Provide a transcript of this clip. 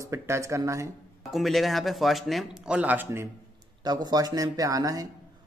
इस पर टच करना है। आपको मिलेगा यहाँ पे फर्स्ट नेम और लास्ट नेम। तो आपको फर्स्ट नेम पे आना है।